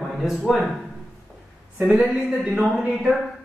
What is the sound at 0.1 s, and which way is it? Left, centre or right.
Speech, centre.